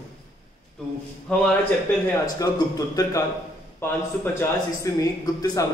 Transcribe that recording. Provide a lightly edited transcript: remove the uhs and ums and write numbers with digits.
तो हमारा चैप्टर है आज का गुप्तोत्तर काल। 550 ईस्वी में गुप्त साम्राज्य।